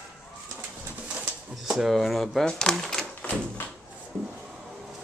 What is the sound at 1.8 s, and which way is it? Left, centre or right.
Speech, centre.